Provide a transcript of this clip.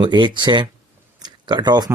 એ જ છે. Cut off.